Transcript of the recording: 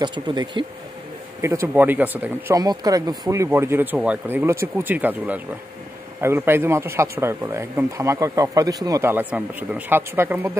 কাজটা একটু দেখি। এটা হচ্ছে বডি কাজটা দেখেন, চমৎকার একদম ফুললি বডি জুড়ে হচ্ছে ওয়ার্ক করে। এগুলো হচ্ছে কুচির কাজগুলো আসবে। আর এগুলো প্রাইস মাত্র 700 টাকা করে। একদম ধামাকা একটা অফার দিয়ে শুধুমাত্র আলাক্স মেম্বারশিপের জন্য 700 টাকার মধ্যে।